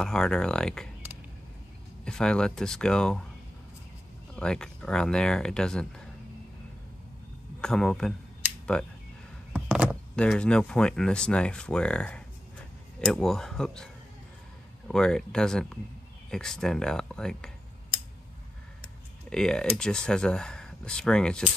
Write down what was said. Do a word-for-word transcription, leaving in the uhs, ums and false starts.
Harder. Like if I let this go like around there, it doesn't come open, but there's no point in this knife where it will, oops, where it doesn't extend out. Like, yeah, it just has a, the spring is just